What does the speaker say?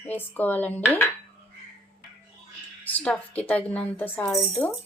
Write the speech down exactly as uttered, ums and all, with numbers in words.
వేసుకోవాలండి. స్టఫ్కి తగినంత సాల్ట్.